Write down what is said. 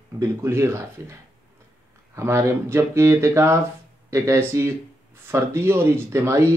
बिल्कुल ही गाफिल हैं हमारे, जबकि एतिकाफ़ एक ऐसी फ़र्दी और इज्तिमाई।